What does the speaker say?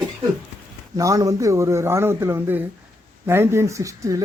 நான் வந்து ஒரு இராணுவத்தில் வந்து 1960ல்.